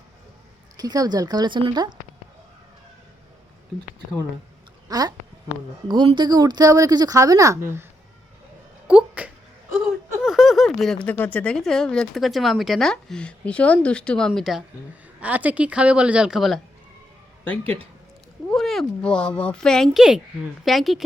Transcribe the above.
কী খাবে জল খাবে সোনাটা? কিন্তু কিছু খাবো না। আর খাবো না। ঘুম থেকে উঠতে হবে বলে কিছু খাবে না? না। কুক বিরক্ত করছে, দেখেছো? বিরক্ত করছে মামিটা না? ভীষণ দুষ্টু মামিটা। আচ্ছা, কি খাবে বলো জল খাবলা? প্যানকেক। ওরে বাবা, প্যানকেক! প্যানকেক।